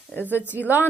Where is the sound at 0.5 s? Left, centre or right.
Right.